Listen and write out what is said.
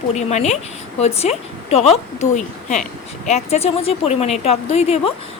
পরিমাণে হচ্ছে টক দই। হ্যাঁ, 1 চা চামচের পরিমাণে টক দই দেবো।